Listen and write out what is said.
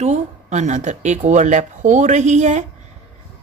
To another. एक overlap हो रही है।